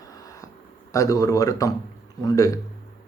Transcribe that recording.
அது ஒரு வருத்தம் உண்டு.